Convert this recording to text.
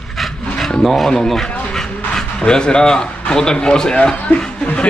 No, no, no. Ya será otra cosa ya.